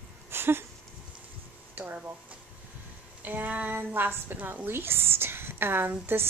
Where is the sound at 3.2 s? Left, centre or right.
Right.